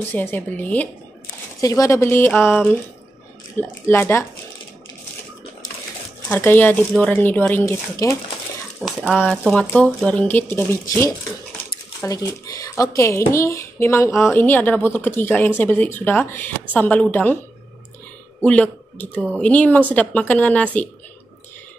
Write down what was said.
Saya beli. Saya juga ada beli lada. Harganya di Beluran ni RM2, okey. Tomato RM2 3 biji. Apa lagi? Okey, ini memang ini adalah botol ketiga yang saya beli sudah. Sambal udang. Ulek gitu. Ini memang sedap makan dengan nasi.